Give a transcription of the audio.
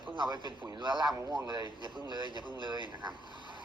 เพิ่งเอาไปเป็นปุ๋ยรากมะม่วงเลยอย่าเพิ่งเลยอย่าเพิ่งเลยนะครับ